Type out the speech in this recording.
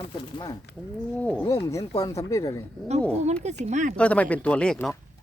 มันก็มา โอ้ โยมเห็นก่อนทำได้เลย โอ้ เอาปูมันก็สิมา เออทำไมเป็นตัวเลขเนาะ